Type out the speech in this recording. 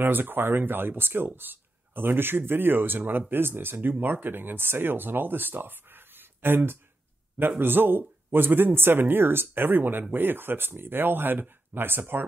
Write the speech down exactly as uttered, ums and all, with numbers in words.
I was acquiring valuable skills. I learned to shoot videos and run a business and do marketing and sales and all this stuff. And that result was within seven years, everyone had way eclipsed me. They all had nice apartments.